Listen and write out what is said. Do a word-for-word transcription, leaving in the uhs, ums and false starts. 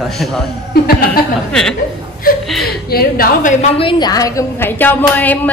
Thôi. Vậy đó, vậy mong quý khán giả hãy, hãy cho em.